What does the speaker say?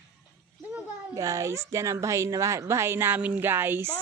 Guys, dyan ang bahay namin, guys.